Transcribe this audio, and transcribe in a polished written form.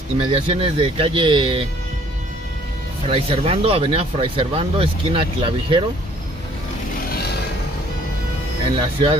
Inmediaciones de calle Fray Servando, avenida Fray Servando, esquina Clavijero, en la ciudad.